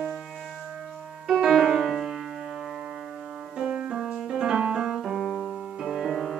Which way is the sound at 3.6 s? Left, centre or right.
Right.